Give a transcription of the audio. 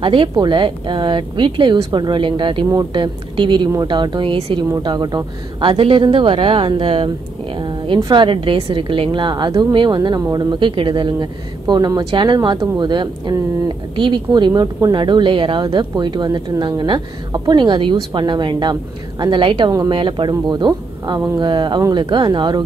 அதே போல் வீட்டில் யூஸ் பண்ணுறோம் இல்லைங்களா, remote, TV remote ஆகட்டும், ஏசி ரிமோட் ஆகட்டும், அதிலிருந்து வர அந்த இன்ஃப்ராரெட் ரேஸ் இருக்குது இல்லைங்களா, அதுவுமே வந்து நம்ம உடம்புக்கு கெடுதலுங்க. இப்போது நம்ம சேனல் மாற்றும் போது டிவிக்கும் ரிமோட்டுக்கும் நடுவில் யாராவது போயிட்டு வந்துட்டு இருந்தாங்கன்னா அப்போது நீங்கள் அதை யூஸ் பண்ண வேண்டாம். அந்த லைட் அவங்க மேலே படும்போதும் அவங்களுக்கு அந்த ஆரோக்கியம்.